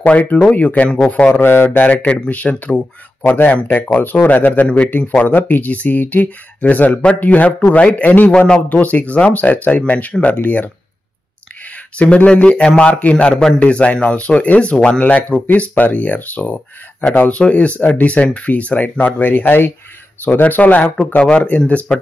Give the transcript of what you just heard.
Quite low. You can go for direct admission through for the MTech also, rather than waiting for the PGCET result. But you have to write any one of those exams as I mentioned earlier. Similarly, MArch in urban design also is 1 lakh rupees per year. So that also is a decent fees, right? Not very high. So that's all I have to cover in this particular.